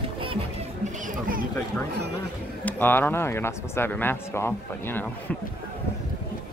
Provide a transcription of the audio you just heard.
Oh, can you take drinks in there? I don't know. You're not supposed to have your mask off, but you know.